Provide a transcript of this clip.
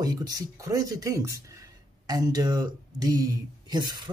He could see crazy things. And his